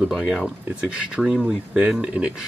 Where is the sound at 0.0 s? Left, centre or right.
Centre.